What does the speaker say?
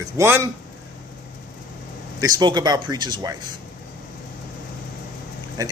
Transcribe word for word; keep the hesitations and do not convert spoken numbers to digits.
One, they spoke about Preacher's wife. And